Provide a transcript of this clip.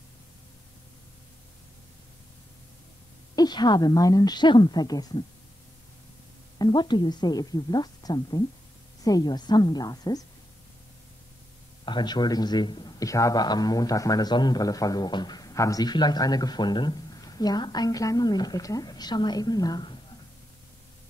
Ich habe meinen Schirm vergessen. And what do you say if you've lost something? Say your sunglasses. Ach, entschuldigen Sie, ich habe am Montag meine Sonnenbrille verloren. Haben Sie vielleicht eine gefunden? Ja, einen kleinen Moment bitte. Ich schau mal eben nach.